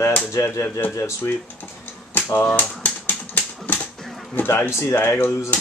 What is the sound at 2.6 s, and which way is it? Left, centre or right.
Speech, left.